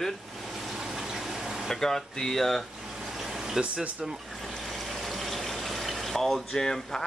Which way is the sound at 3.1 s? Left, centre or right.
Centre.